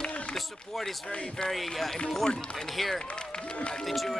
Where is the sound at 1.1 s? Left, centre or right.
Left.